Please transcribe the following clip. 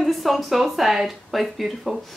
This song's so sad, but it's beautiful.